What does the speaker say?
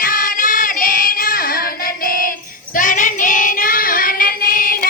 நானே நானே தனனே நானே.